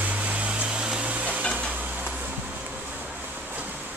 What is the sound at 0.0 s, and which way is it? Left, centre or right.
Music, right.